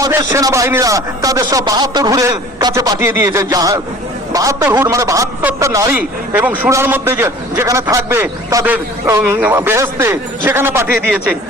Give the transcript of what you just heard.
আমাদের সেনাবাহিনীরা তাদের সব 72 হুরের কাছে পাঠিয়ে দিয়েছে। 72 হুর মানে 72টা নারী এবং সুরার মধ্যে যেখানে থাকবে তাদের বেহেশতে, সেখানে পাঠিয়ে দিয়েছে।